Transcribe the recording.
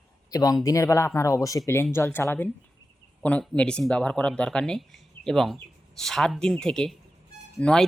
এবং দিনের বেলা আপনারা অবশ্যই প্লেন জল চালাবেন, কোনো মেডিসিন ব্যবহার করার দরকার নেই। এবং 7 দিন থেকে 9।